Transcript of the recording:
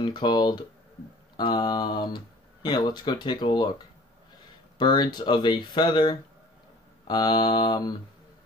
Called, yeah, let's go take a look. Birds of a Feather.